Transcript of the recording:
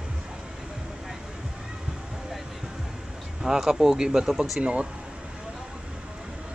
Nakakapogi ba to pag sinuot?